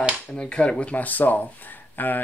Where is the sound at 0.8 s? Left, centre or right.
Left.